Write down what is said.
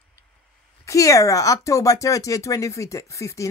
Kiera, October 30th, 2015.